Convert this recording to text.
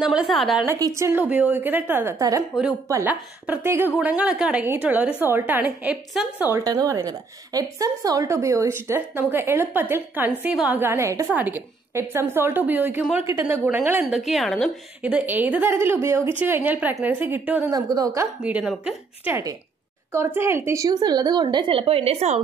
നമ്മൾ സാധാരണ കിച്ചണിൽ ഉപയോഗിക്കുന്ന തരം ഒരു ഉപ്പല്ല, പ്രത്യേക ഗുണങ്ങളൊക്കെ അടങ്ങിയിട്ടുള്ള ഒരു സോൾട്ടാണ് എപ്സം സോൾട്ട് എന്ന് പറയുന്നത്. എപ്സം സോൾട്ട് ഉപയോഗിച്ചിട്ട് നമുക്ക് എളുപ്പത്തിൽ കൺസീവ് ആകാനായിട്ട് സാധിക്കും. എപ്സം സോൾട്ട് ഉപയോഗിക്കുമ്പോൾ കിട്ടുന്ന ഗുണങ്ങൾ എന്തൊക്കെയാണെന്നും ഇത് ഏത് തരത്തിൽ ഉപയോഗിച്ചു കഴിഞ്ഞാൽ പ്രഗ്നൻസി കിട്ടുമെന്ന് നമുക്ക് നോക്കാം. വീഡിയോ നമുക്ക് സ്റ്റാർട്ട് ചെയ്യാം. കുറച്ച് ഹെൽത്ത് ഇഷ്യൂസ് ഉള്ളത് കൊണ്ട് ചിലപ്പോൾ എൻ്റെ സൗണ്ട്